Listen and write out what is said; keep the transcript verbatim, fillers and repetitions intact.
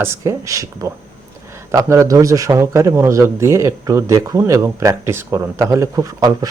আজকে শিখব। তো আপনারা ধৈর্য সহকারে মনোযোগ দিয়ে একটু দেখুন এবং প্র্যাকটিস করুন, তাহলে খুব অল্প।